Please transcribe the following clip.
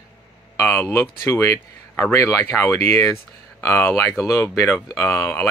look to it. I really like how it is. Like a little bit of, I